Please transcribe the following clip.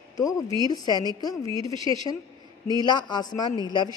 तो वीर सैनिक वीर विशेषण, नीला आसमान नीला।